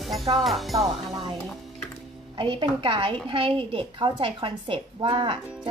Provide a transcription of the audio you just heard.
แล้วก็ต่ออะไร อันนี้เป็นไกด์ให้เด็กเข้าใจ concept ว่าจะ